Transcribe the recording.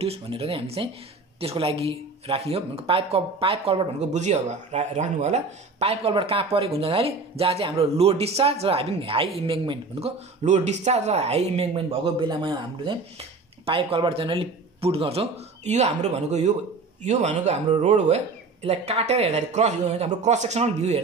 भनेर चाहिँ हामीले चाहिँ त्यसको लागि राखियो। भनेको पाइप कल्भर्ट भनेको बुझ्यो अब राख्नु होला। पाइप कल्भर्ट कहाँ परेको हुन्छ भन्दाखेरि जहाँ चाहिँ हाम्रो लो डिस्चार्ज र ह्याभिङ हाई इम्ब्याङ्कमेन्ट भनेको लो डिस्चार्ज र हाई इम्ब्याङ्कमेन्ट भएको बेलामा हाम्रो चाहिँ pipe culvert generally put गर्छौँ। यो हाम्रो भनेको यो भनेको हाम्रो रोड भयो। यसलाई काटेर हेर्दाखेरि क्रस, यो भनेको हाम्रो cross sectional view.